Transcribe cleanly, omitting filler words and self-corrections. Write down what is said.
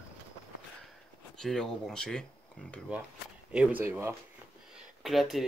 Je vais les rebrancher, comme on peut le voir. Et vous allez voir que la télé.